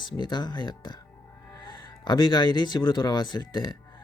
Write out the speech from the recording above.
하였다. 아비가일이 집으로 돌아왔을 때.